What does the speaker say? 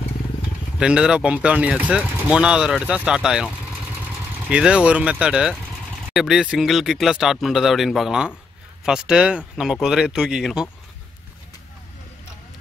ரெண்டு தடவை பம்ப் பண்ணியாச்சு, மூணாவது தடவை அடித்தா ஸ்டார்ட் ஆயிரும். இது ஒரு மெத்தடு. எப்படி சிங்கிள் கிக்கில் ஸ்டார்ட் பண்ணுறது அப்படின்னு பார்க்கலாம். ஃபஸ்ட்டு நம்ம குதிரையை தூக்கிக்கணும்.